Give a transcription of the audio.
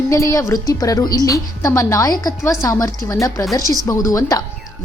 ಹಿನ್ನೆಲೆಯ ವೃತ್ತಿಪರರು ಇಲ್ಲಿ ತಮ್ಮ ನಾಯಕತ್ವ ಸಾಮರ್ಥ್ಯವನ್ನು ಪ್ರದರ್ಶಿಸಬಹುದು ಅಂತ.